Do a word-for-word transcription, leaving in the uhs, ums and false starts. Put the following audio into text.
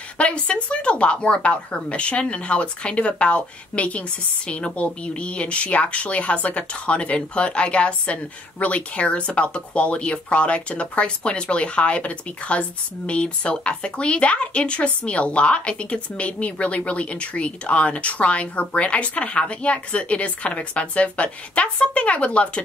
But I've since learned a lot more about her mission and how it's kind of about making sustainable beauty, and she actually has like a ton of input, I guess, and really cares about the quality of product, and the price point is really high, but it's because it's made so ethically. That interests me a lot. I think it's made me really, really intrigued on trying her brand. I just kind of haven't yet because it is kind of expensive, but that's something I would love to